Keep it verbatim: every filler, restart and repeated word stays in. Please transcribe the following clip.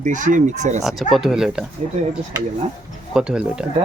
দেশি মিক্সার আছে। আচ্ছা, কত হলো এটা? এটা এটা সাইয়াল না। কত হলো এটা? এটা।